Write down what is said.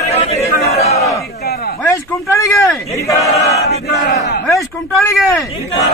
Mahesh ಕುಮಟಳ್ಳಿಗೆ, Mahesh ಕುಮಟಳ್ಳಿಗೆ.